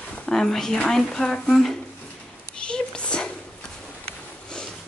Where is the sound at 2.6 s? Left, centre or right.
Centre.